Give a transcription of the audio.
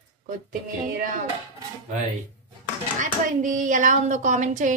కొత్తిమీర. బాయ్. అయిపోయింది. ఎలా ఉందో కామెంట్ చేయండి.